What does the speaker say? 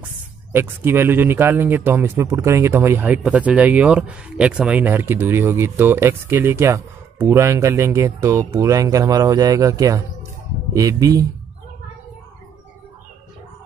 X की value जो निकाल लेंगे तो हम इसमें पुट करेंगे तो हमारी हाइट पता चल जाएगी और एक्स हमारी नहर की दूरी होगी। तो एक्स के लिए क्या पूरा एंगल लेंगे तो पूरा एंगल हमारा हो जाएगा क्या AB।